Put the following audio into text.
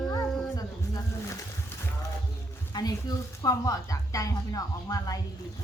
ธุ สาธุ สาธุ อันนี้คือความเว้าจากใจค่ะพี่น้อง ออกมาไลฟ์ดีๆ